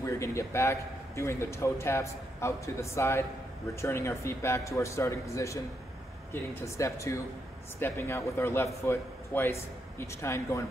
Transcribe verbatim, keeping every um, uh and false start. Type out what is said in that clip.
We're gonna get back doing the toe taps out to the side, returning our feet back to our starting position, getting to step two, stepping out with our left foot twice, each time going